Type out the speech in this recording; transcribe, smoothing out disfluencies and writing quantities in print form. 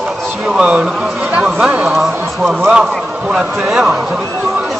Sur le petit livre vert qu'il faut avoir pour la Terre. Vous avez toutes les